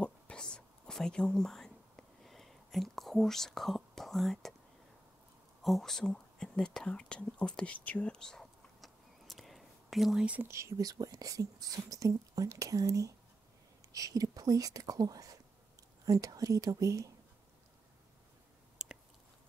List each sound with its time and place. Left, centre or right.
0.0 s a sound: centre
5.6 s whispering: centre
10.2 s speech: centre
10.8 s speech: right
18.8 s chewing: centre